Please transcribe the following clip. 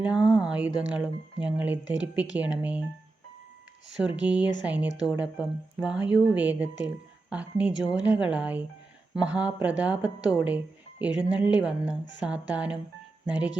ആയുധങ്ങളും ഞങ്ങളെ ധരിപ്പിക്കണമേ. സ്വർഗീയ സൈന്യത്തോടൊപ്പം വായുവേഗത്തിൽ അഗ്നിജ്വാലകളായി മഹാപ്രതാപത്തോടെ എഴുന്നള്ളി വന്ന് സാത്താനും നരകീയ.